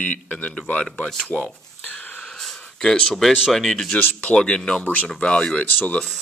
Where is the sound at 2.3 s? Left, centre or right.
Centre.